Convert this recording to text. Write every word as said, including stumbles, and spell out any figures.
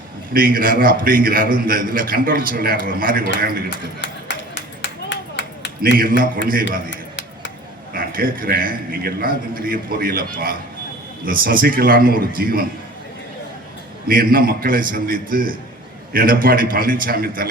இப்படிங்கிறாரு அப்படிங்கிறாரு, இந்த இதில் கண்ட்ரோல்ஸ் விளையாடுற மாதிரி விளையாண்டுக்கிட்டு இருக்காரு. நீங்கள்லாம் கொள்கைவாதிகள். நான் கேட்குறேன், நீங்கள்லாம் இதுங்கிறீங்க போறீங்களப்பா. இந்த சசிகலான்னு ஒரு ஜீவன், நீ என்ன மக்களை சந்தித்து எடப்பாடி பழனிசாமி தலை.